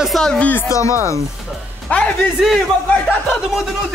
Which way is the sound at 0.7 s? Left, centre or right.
Left.